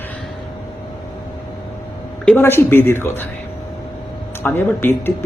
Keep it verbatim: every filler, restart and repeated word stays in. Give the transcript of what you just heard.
এবার আসি বেদের কথায়। আমি আবার বেদ টেদ।